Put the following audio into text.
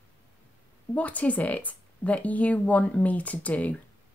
What is it that you want me to do?